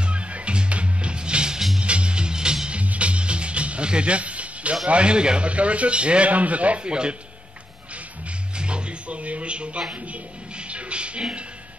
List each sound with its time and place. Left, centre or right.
0.0 s music: right
2.7 s music: right
4.8 s a man's voice: right
5.4 s speech: right
6.3 s speech: right
6.8 s a man's voice: right
8.5 s speech: right
9.9 s speech: right
10.5 s music: right